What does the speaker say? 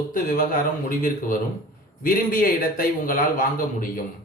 சொத்து விவகாரம் முடிவிற்கு வரும். விரும்பிய இடத்தை உங்களால் வாங்க முடியும்.